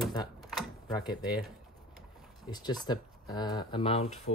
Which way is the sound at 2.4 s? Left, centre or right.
Centre.